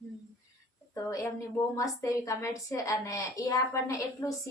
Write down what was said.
તો એમની બહુ મસ્ત એવી કમેન્ટ છે અને એ આપણને એટલું.